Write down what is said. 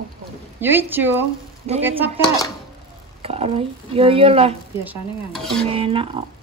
Yo ijo, yo kecap gak? Gak ora. Yo yo lah. Biasane nganggo. Sing enak kok.